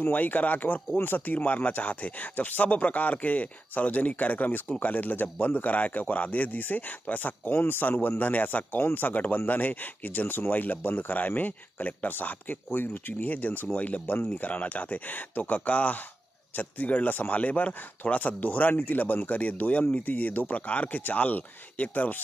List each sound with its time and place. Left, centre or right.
0.0 s speech: left